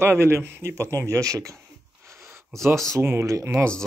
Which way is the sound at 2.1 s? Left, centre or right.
Right.